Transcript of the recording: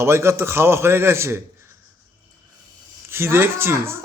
সবাইকার তো খাওয়া হয়ে গেছে, কি দেখছিস?